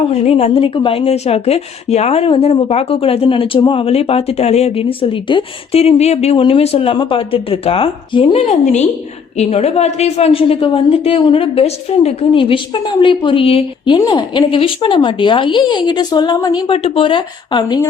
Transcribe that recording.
உடனே நந்தினிக்கு பயங்கர ஷாக்கு. யாரு வந்து நம்ம பார்க்க கூடாதுன்னு நினைச்சோமோ அவளே பார்த்துட்டாளே அப்படின்னு சொல்லிட்டு திரும்பி அப்படியே ஒண்ணுமே சொல்லாம பார்த்துட்டு இருக்கா. என்ன நந்தினி, என்னோட பர்த்டே ஃபங்க்ஷனுக்கு வந்துட்டு உன்னோட பெஸ்ட் ஃப்ரெண்டுக்கு நீ விஷ் பண்ணாமலே போறியே, என்ன எனக்கு விஷ் பண்ண மாட்டியா, ஏன் என்கிட்ட சொல்லாம நீ பட்டு போற அப்படிங்கிற.